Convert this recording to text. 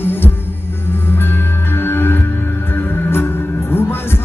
No mais.